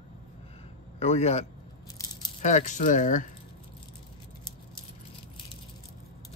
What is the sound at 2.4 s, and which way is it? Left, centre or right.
Speech, left.